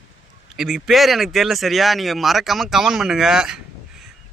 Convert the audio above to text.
இதுக்கு பேர் எனக்கு தெரியல சரியா, நீங்கள் மறக்காமல் கமெண்ட் பண்ணுங்கள்.